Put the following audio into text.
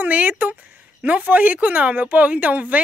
Bonito, não foi rico não, meu povo. Então vem.